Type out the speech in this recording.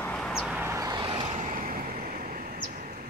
(no speech)